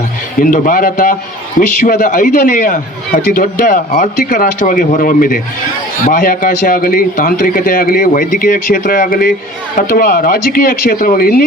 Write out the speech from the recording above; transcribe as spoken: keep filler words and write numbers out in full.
ಇಂದು ಭಾರತ ವಿಶ್ವದ ಐದನೆಯ ಅತಿ ದೊಡ್ಡ ಆರ್ಥಿಕ ರಾಷ್ಟ್ರವಾಗಿ ಹೊರಹೊಮ್ಮಿದೆ. ಬಾಹ್ಯಾಕಾಶ ಆಗಲಿ, ತಾಂತ್ರಿಕತೆ ಆಗಲಿ, ವೈದ್ಯಕೀಯ ಕ್ಷೇತ್ರ ಆಗಲಿ ಅಥವಾ ರಾಜಕೀಯ ಕ್ಷೇತ್ರವಾಗಲಿ, ಇನ್ನಿ.